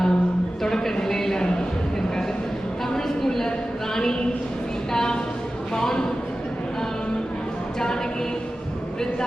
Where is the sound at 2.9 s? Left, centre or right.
Centre.